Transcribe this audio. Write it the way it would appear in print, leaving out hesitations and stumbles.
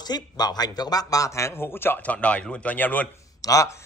Ship bảo hành cho các bác 3 tháng, hỗ trợ trọn đời luôn cho anh em luôn. Đó.